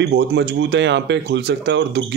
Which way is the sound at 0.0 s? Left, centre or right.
Right.